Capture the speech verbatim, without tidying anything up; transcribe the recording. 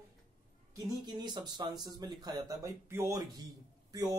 किन्हीं किन्हीं सब्सटेंसेस में लिखा जाता है भाई प्योर घी, प्योर।